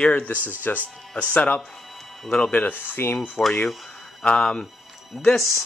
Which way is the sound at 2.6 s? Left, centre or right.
Left.